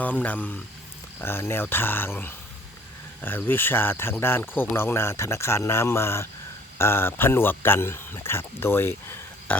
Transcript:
น้อมนำ แนวทาง วิชาทางด้านโคกหนองนาธนาคารน้ำมา ผนวกกันนะครับ โดย